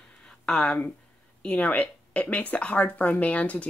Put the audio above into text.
You know, it makes it hard for a man to do